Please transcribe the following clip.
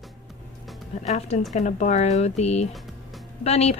But Afton's gonna borrow the bunny